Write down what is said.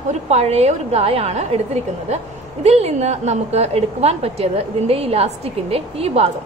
ഒരു പഴയ ഒരു ബ്രായാണ് എടുത്തിരിക്കുന്നത്. ഇതിൽ നിന്ന് നമുക്ക് എടുക്കുവാൻ പറ്റിയത് ഇതിന്റെ ഇലാസ്റ്റിക്കിന്റെ ഈ ഭാഗം.